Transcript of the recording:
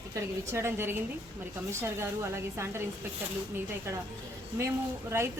ఇక్కడికి విచ్చేయడం జరిగింది. మరి కమిషనర్ గారు, అలాగే శానిటరీ ఇన్స్పెక్టర్లు, మిగతా ఇక్కడ మేము రైతు.